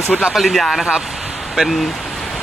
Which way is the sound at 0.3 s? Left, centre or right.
Centre.